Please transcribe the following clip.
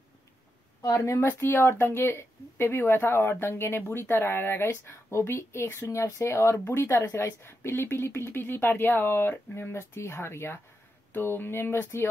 और मेमबस्ती और दंगे पे भी हुआ था और दंगे ने बुरी तरह हराया गाइस, वो भी 1-0 से और बुरी तरह से गाइस, पिल्ली पिल्ली पिल्ली पिल्ली पार दिया और मेमबस्ती हार गया। तो मेमबस्ती।